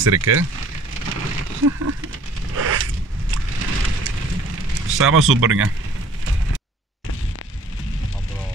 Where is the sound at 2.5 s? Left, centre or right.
Right.